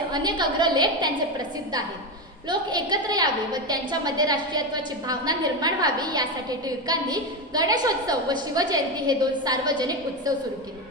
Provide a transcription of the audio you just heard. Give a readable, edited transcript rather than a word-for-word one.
अनेक अग्रलेख त्यांचे प्रसिद्ध आहेत. लोक एकत्र यावे व त्यांच्यामध्ये राष्ट्रीयत्वाची भावना निर्माण व्हावी यासाठी टिळकांनी गणेशोत्सव व शिवजयंती हे दोन सार्वजनिक उत्सव सुरू केले.